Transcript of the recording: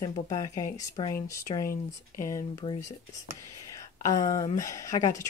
Simple backache, sprains, strains, and bruises. I got to